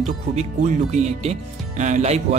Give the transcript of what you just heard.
কিন্তু খুবই কুল লুকিং একটি লাইভ।